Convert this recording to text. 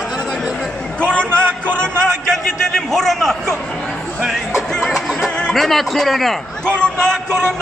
Korona, korona, gel gidelim horona. Hey, Nema korona. Korona, korona.